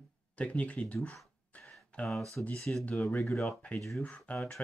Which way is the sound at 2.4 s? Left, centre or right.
Left.